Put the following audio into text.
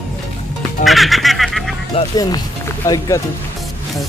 Natin. I got it.